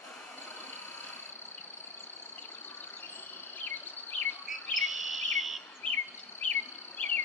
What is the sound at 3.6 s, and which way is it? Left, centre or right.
Insect, left.